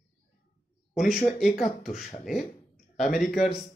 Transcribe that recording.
1971 সালে আমেরিকার